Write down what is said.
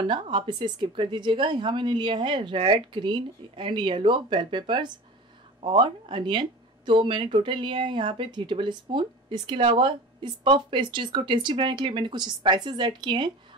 वरना आप इसे स्किप कर दीजिएगा। यहाँ मैंने लिया है red, green and yellow bell peppers और अनियन। तो मैंने टोटल लिया है यहाँ पे 3 टेबल स्पून। इसके अलावा इस पफ पेस्ट्रीज को टेस्टी बनाने के लिए मैंने कुछ स्पाइसेस ऐड किए हैं।